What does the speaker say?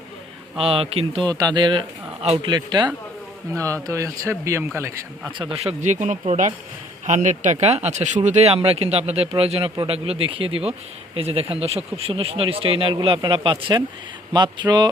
কিন্তু তাদের আউটলেটটা। তো এই হচ্ছে বিএম কালেকশন। আচ্ছা দর্শক, যে কোনো প্রোডাক্ট 100 টাকা। আচ্ছা, শুরুতেই আমরা কিন্তু আপনাদের প্রয়োজনীয় প্রোডাক্টগুলো দেখিয়ে দিব। এই যে দেখেন দর্শক, খুব সুন্দর সুন্দর স্ট্রেইনারগুলো আপনারা পাচ্ছেন মাত্র।